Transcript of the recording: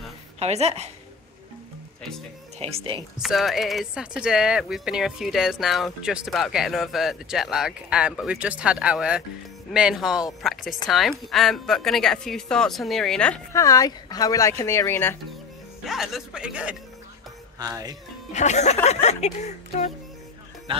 How is it? Tasty. Tasty. So it is Saturday. We've been here a few days now, just about getting over the jet lag, but we've just had our main hall practice time. But going to get a few thoughts on the arena. Hi, how are we liking the arena? Yeah, it looks pretty good. Hi.